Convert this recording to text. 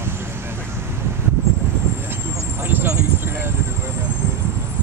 I just trying to go straight at it or whatever.